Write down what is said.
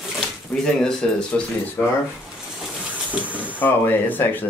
What do you think this is? Supposed to be a scarf? Oh wait, it's actually